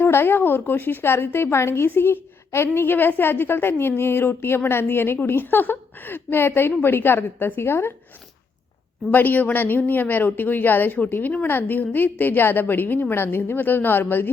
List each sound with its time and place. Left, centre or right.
0.0 s a woman's voice: left
9.1 s a woman's voice: left